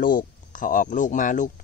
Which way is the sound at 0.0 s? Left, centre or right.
Left.